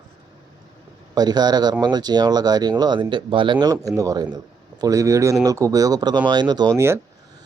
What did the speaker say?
പരിഹാര കർമ്മങ്ങൾ ചെയ്യാനുള്ള കാര്യങ്ങളും അതിന്റെ ഫലങ്ങളും എന്ന് പറയുന്നത്. അപ്പോൾ ഈ വീഡിയോ നിങ്ങൾക്ക് ഉപയോഗപ്രദമായെന്ന് തോന്നിയാൽ